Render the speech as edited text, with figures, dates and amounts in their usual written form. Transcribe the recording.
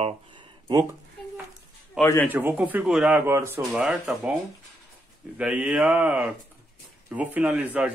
Ó, gente, eu vou configurar agora o celular, tá bom? E daí eu vou finalizar.